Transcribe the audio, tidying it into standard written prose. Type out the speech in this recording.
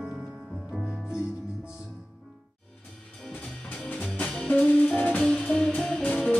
Vid min säng.